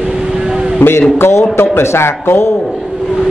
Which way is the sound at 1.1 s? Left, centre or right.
Left.